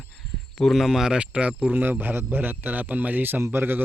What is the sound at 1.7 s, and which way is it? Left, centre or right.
A man's voice, right.